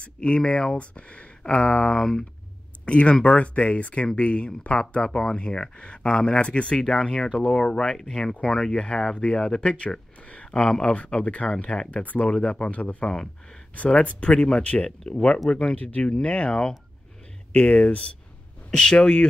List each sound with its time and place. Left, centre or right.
0.0 s speech: left
2.0 s speech: centre
2.8 s speech: left
10.2 s a sound: left
10.5 s speech: centre
11.2 s speech: left
11.5 s speech: left
12.0 s speech: left
12.3 s speech: left
14.0 s speech: left
18.8 s speech: centre